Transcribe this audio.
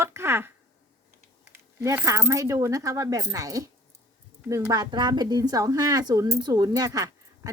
ค่ะ เนี่ยค่ะเอามาให้ดูนะคะว่าแบบไหน1 บาทตราแผ่นดิน2500เนี่ยค่ะ